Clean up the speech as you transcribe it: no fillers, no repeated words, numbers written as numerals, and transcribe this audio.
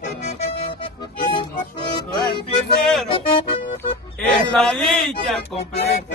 Y no solo el dinero es la dicha completa.